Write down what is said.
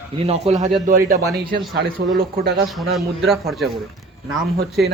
ইনি নকল হাজারদুয়ারিটা বানিয়েছেন 16.5 লক্ষ টাকা সোনার মুদ্রা খরচা করে। নাম হচ্ছে।